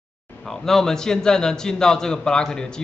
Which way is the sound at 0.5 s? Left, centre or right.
Centre.